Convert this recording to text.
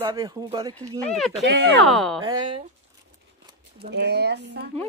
Da verruga, olha que lindo que tá ficando. Ó. É. Essa.